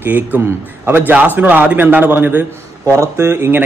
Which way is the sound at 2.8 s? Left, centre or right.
Right.